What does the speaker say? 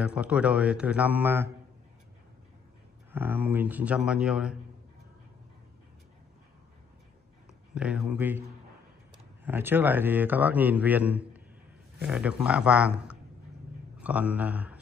Có tuổi đời từ năm 1900 bao nhiêu đây. Đây là không ghi. Trước này thì các bác nhìn viền được mạ vàng, còn.